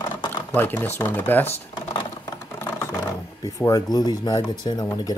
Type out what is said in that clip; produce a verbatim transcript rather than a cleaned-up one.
Liking this one the best. So before I glue these magnets in, I want to get